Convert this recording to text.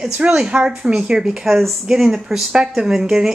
It's really hard for me here because getting the perspective and